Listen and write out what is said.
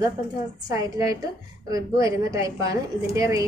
അപ്പം സൈഡിലായിട്ട് റിബ് വരുന്ന ടൈപ്പാണ്. ഇതിന്റെ റേറ്റ്.